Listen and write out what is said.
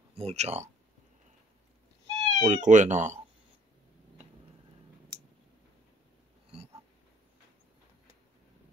むーちゃん。お利口やな。